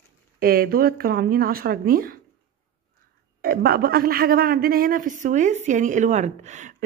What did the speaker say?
دولت كانوا عاملين 10 جنيه. بقى أغلى حاجة بقى عندنا هنا في السويس يعني الورد.